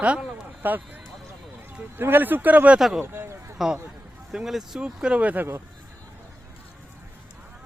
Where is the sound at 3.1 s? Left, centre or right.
Right.